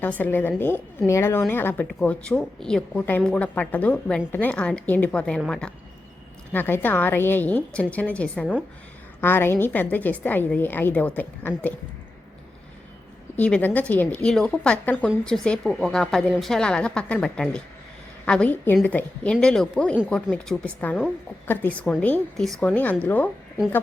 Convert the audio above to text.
అవసరం లేదండి, నీడలోనే అలా పెట్టుకోవచ్చు. ఎక్కువ టైం కూడా పట్టదు, వెంటనే ఎండిపోతాయి అన్నమాట. నాకైతే 6 అయ్యాయి, చిన్న చిన్న చేశాను. 6 అయినాయి, పెద్ద చేస్తే 5 అవుతాయి అంతే. ఈ విధంగా చేయండి. ఈలోపు పక్కన కొంచెం సేపు ఒక 10 నిమిషాలు అలాగా పక్కన పెట్టండి, అవి ఎండుతాయి. ఎండేలోపు ఇంకోటి మీకు చూపిస్తాను. కుక్కర్ తీసుకోండి. తీసుకొని అందులో ఇంకా